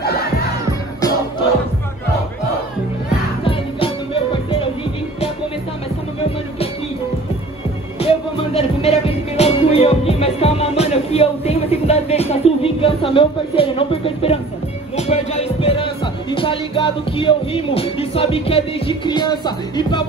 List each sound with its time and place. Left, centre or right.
0.0 s crowd: left
3.4 s music: centre
8.0 s music: left